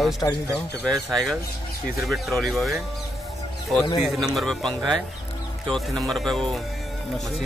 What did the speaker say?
First पे cycle, तीसरे पे ट्रॉली बैग है और तीसरे नंबर पे पंखा है, चौथे नंबर पे वो मशीन।